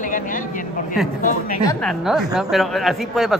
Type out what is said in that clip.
Le gane a alguien, porque todos me ganan, ¿no? No, pero así puede pasar.